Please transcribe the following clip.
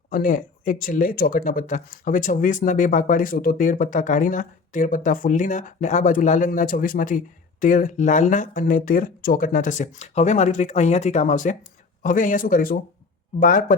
અને એક છેલ્લે ચોકટના પત્તા. હવે 26ના બે ભાગ પાડીશું તો 13 પત્તા કાળીના, 13 પત્તા ફુલ્લીના અને આ બાજુ લાલ રંગના 26માંથી 13 લાલના અને 13 ચોકટના થશે. હવે મારી ટ્રીક અહીંયાથી કામ આવશે. હવે અહીંયા શું કરીશું? 12.